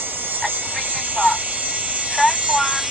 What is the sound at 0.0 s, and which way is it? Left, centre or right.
Music, right.